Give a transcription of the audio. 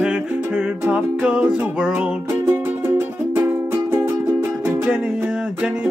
Heard, pop goes the world. Jenny, Jenny.